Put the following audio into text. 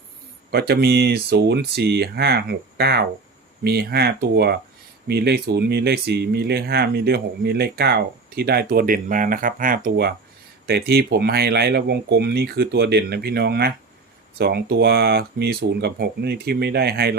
ก็จะมี 0 4 5 6 9 มี 5 ตัว มีเลข 0 มีเลข 4 มีเลข 5 มีเลข 6 มีเลข 9 ที่ได้ตัวเด่นมานะครับ 5 ตัว แต่ที่ผมไฮไลท์และวงกลมนี่คือตัวเด่นนะพี่น้องนะ 2 ตัวมี 0 กับ 6 นี่ที่ไม่ได้ไฮไล